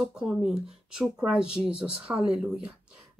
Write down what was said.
Coming through Christ Jesus. Hallelujah.